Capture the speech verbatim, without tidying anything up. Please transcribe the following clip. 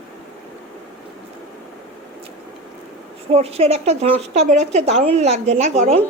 সর্ষের একটা ঝাঁসটা বেরোচ্ছে, দারুণ লাগছে না গরম?